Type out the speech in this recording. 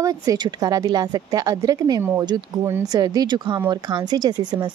से छुटकारा दिला सकता है। अदरक में मौजूद गुण सर्दी, जुकाम और खांसी जैसी समस्या।